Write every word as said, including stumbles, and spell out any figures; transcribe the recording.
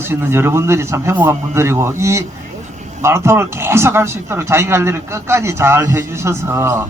수 있는 여러분들이 참 행복한 분들이고 이 마라톤을 계속 할 수 있도록 자기 관리를 끝까지 잘 해주셔서.